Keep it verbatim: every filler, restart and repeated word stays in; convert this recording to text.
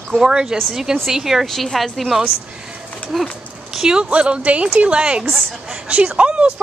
Gorgeous. As you can see here, she has the most cute little dainty legs. She's almost